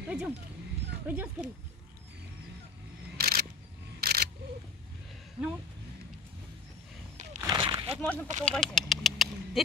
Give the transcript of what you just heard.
Пойдем. Пойдем скорее. Ну. Вот можно по колбасе.